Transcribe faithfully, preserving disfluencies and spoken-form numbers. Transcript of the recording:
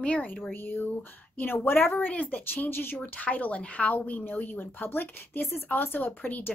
Married? Were you, you know, whatever it is that changes your title and how we know you in public. This is also a pretty